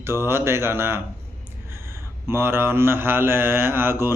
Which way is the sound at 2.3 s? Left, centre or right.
Right.